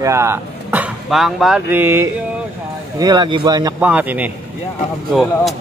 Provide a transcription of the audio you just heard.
Ya, Bang Badri. Ini lagi banyak banget ini. Ya, alhamdulillah. Tuh.